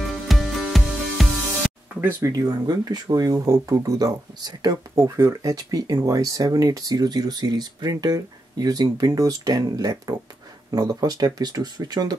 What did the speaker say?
Today's video I'm going to show you how to do the setup of your HP Envy 7800 series printer using Windows 10 laptop. Now the first step is to switch on the